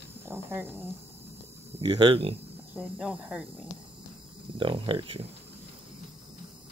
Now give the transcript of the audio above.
Don't hurt me. You hurting? I said don't hurt me. Don't hurt you.